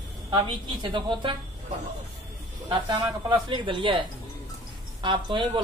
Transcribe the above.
अब ई की छै देखो तऽ, आब चना के प्लस लिख देलियै। आब तोही बोल।